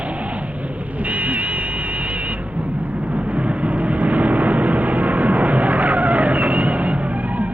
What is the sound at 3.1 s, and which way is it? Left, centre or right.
Vehicle, right.